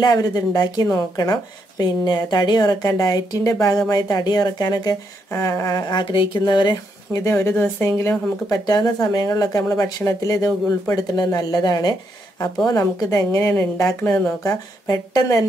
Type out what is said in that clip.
എല്ലാവരും ഇത് ഉണ്ടാക്കി നോക്കണം. പിന്നെ തടി ഉറക്കാൻ, ഡയറ്റിന്റെ ഭാഗമായി തടി ഉറക്കാനൊക്കെ ആഗ്രഹിക്കുന്നവർ ഇത് ഒരു ദിവസമെങ്കിലും നമുക്ക് പറ്റാവുന്ന സമയങ്ങളിലൊക്കെ നമ്മൾ ഭക്ഷണത്തിൽ ഇത് ഉൾപ്പെടുത്തുന്നത് നല്ലതാണ്. അപ്പോൾ നമുക്കിത് എങ്ങനെയാണ് ഉണ്ടാക്കുന്നത് നോക്കാം. പെട്ടെന്ന് തന്നെ.